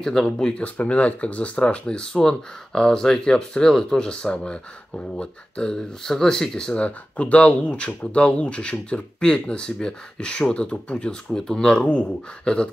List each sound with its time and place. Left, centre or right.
0.0 s speech: centre
0.7 s speech: left